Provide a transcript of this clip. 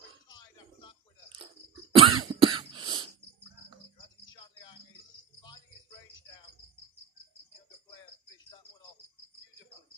Tied after that winner. Chanliang is finding his range now. The younger player finished that one off beautifully.